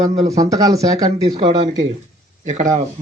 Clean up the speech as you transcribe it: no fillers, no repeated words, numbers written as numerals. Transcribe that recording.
వందల సంతకాల సేకరణ తీసుకోవడానికి ఇక్కడ.